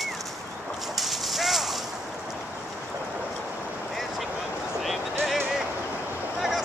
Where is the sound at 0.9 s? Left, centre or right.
Centre.